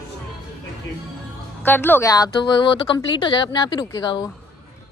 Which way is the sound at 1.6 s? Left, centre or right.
Centre.